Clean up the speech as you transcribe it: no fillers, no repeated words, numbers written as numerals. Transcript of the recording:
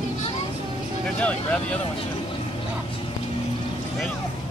Here, Dylan, grab the other one too. Ready?